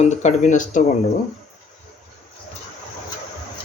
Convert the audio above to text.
ಒಂದು ಕಡುಬಿನಷ್ಟು ತೊಗೊಂಡು.